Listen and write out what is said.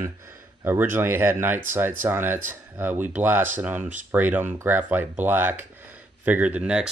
Originally it had night sights on it. We blasted them, sprayed them graphite black. Figured the next